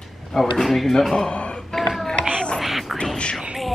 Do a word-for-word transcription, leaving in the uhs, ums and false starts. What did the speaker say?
Oh, we're doing the. Oh, exactly. Don't show me.